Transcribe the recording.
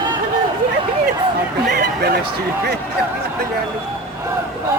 Hakikaten beleşçi gibi. Yerli.